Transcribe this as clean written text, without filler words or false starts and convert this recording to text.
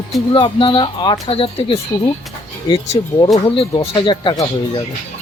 মূর্তিগুলো আপনারা 8,000 থেকে শুরু, এর চেয়ে বড় হলে 10,000 টাকা হয়ে যাবে।